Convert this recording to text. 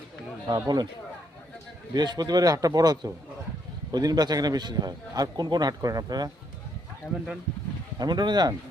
হ্যাঁ বলেন। বৃহস্পতিবারে হাটটা বড় হতো, ওই দিন বেচা কেনা বেশি হয়। আর কোন কোন হাট করেন আপনারা? হ্যামিল্টনে যান?